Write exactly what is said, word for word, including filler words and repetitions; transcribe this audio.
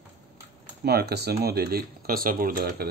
Markası, modeli, kasa burada arkadaşlar.